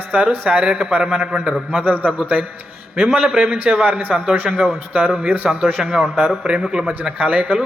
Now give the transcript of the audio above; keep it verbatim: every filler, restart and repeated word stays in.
శారీరక పరమైనటువంటి రుగ్మతలు తగ్గుతాయి. మిమ్మల్ని ప్రేమించే వారిని సంతోషంగా ఉంచుతారు. మీరు సంతోషంగా ఉంటారు. ప్రేమికుల మధ్యన కలయికలు.